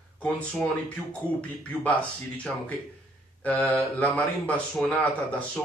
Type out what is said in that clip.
Con suoni più cupi, più bassi, diciamo che la marimba suonata da